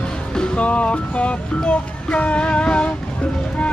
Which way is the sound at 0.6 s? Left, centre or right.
Left.